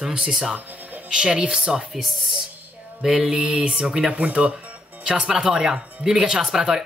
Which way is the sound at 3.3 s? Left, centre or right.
Right.